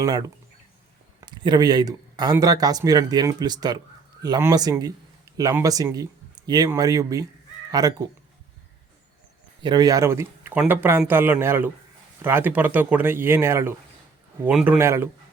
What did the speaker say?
పల్నాడు. 25. ఆంధ్ర కాశ్మీర్ అని దేనిని పిలుస్తారు? లంబసింగి, లంబసింగి, ఏ మరియు బి, అరకు. 26వది, కొండ ప్రాంతాల్లో నేలలు రాతి పొరతో కూడిన ఏ నేలలు? ఒండ్రు నేలలు.